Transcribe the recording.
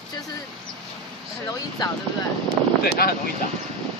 就是很容易找，对不对？对，它很容易找。